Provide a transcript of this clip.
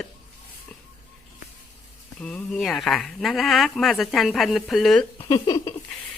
เนี่ยค่ะ น่ารักมหัศจรรย์พันธุ์พลึก